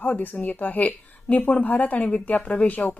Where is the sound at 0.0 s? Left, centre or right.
Left.